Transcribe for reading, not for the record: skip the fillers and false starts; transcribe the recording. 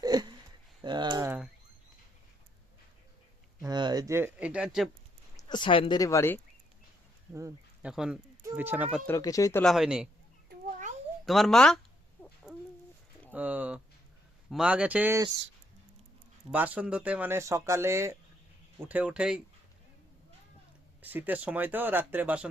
হ্যাঁ, হ্যাঁ, এই যে এটা হচ্ছে সায়নদেরই বাড়ি। এখন বিছানাপত্র কিছুই তোলা হয়নি। তোমার মা, ও মা গেছে বাসন ধুতে, মানে সকালে উঠে উঠেই শীতের সময় তো রাত্রে বাসন।